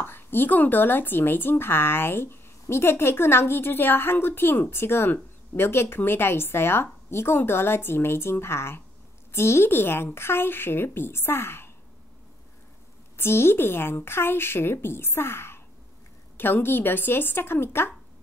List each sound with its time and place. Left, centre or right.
0.0 s a woman's voice: left
13.2 s a woman's voice: left